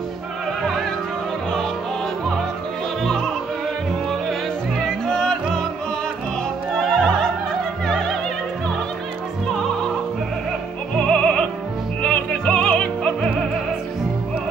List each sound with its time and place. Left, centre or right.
4.8 s music: centre
6.7 s music: centre
11.0 s music: left